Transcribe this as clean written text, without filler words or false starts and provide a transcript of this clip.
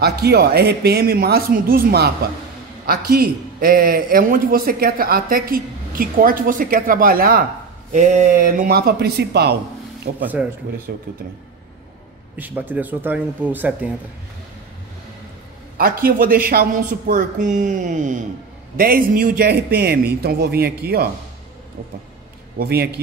Aqui, ó, RPM máximo dos mapas. Aqui é onde você quer, até que corte você quer trabalhar no mapa principal. Opa, certo. Escureceu aqui o trem. Ixi, a bateria sua tá indo pro 70. Aqui eu vou deixar, vamos supor, com 10 mil de RPM. Então vou vir aqui, ó. Opa. Vou vir aqui.